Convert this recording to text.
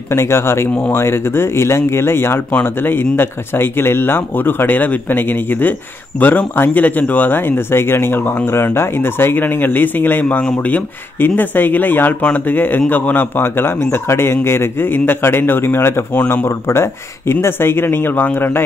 விற்பனைக்காக அறிமுகமாக இருக்குது. இலங்கையில் யாழ்ப்பாணத்தில் இந்த சைக்கிள் எல்லாம் ஒரு கடையில் விற்பனைக்கு நிற்கிது. வெறும் 5 லட்சம் ரூபா தான் இந்த சைக்கிளை நீங்கள் வாங்குறேன்டா. இந்த சைக்கிளை நீங்கள் லீசிங்லையும் வாங்க முடியும். இந்த சைக்கிளை யாழ்ப்பாணத்துக்கு எங்கே போனால் பார்க்கலாம். இந்த கடை எங்கே இருக்குது, இந்த கடையின் உரிமையாளர்கிட்ட ஃபோன் நம்பர் உட்பட இந்த சைக்கிளை நீங்கள் வாங்குறேன்டா.